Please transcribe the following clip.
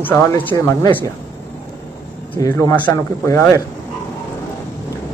Usaba leche de magnesia, que es lo más sano que puede haber.